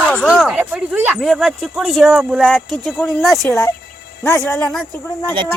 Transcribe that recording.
ઘરે પડી જોઈ. મેં એક વાર ચીકુડી શેડવા બોલાયા કે ચીકુડી ના શેડાય, ના શેડાય, એટલે ના ચીકુડી ના શેડાય.